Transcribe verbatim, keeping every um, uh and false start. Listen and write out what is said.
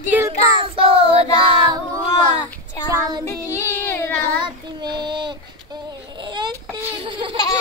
दिल का सौदा हुआ चांदनी रात में।